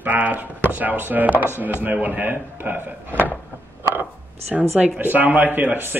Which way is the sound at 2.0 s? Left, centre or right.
Right.